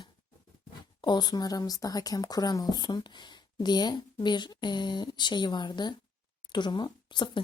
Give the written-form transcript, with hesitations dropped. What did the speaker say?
Olsun aramızda, hakem Kur'an olsun diye bir şeyi vardı durumu. Sıffın.